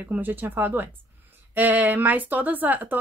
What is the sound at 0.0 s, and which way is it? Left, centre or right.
Speech, right.